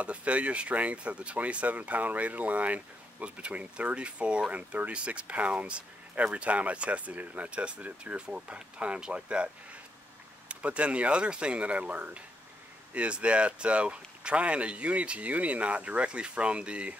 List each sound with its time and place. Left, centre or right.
0.0 s speech: right